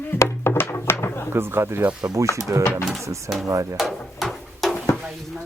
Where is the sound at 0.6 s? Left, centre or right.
Left.